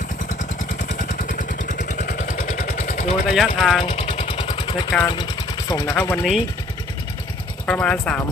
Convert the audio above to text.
โดยระยะทางในการส่งน้ำวันนี้ ประมาณ